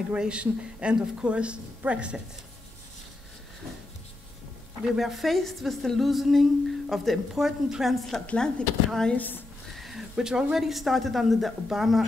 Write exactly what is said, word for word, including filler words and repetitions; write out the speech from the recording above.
Migration, and of course, Brexit. We were faced with the loosening of the important transatlantic ties, which already started under the Obama.